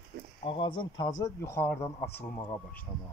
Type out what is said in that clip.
Ağacın tacı yuxarıdan açılmağa başlamalıdır.